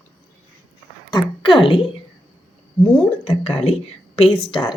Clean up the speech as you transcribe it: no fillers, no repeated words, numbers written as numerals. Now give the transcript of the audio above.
தக்காளி 3 தக்காளி பேஸ்ட்டாக.